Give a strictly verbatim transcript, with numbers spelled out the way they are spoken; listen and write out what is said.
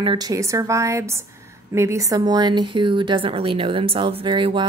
Runner chaser vibes. Maybe someone who doesn't really know themselves very well.